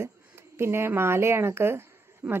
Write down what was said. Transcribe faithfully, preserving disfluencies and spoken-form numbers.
പിന്നെ മാലയാണക്ക്.